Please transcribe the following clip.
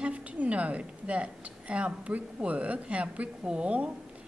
Have to note that our brickwork, our brick wall,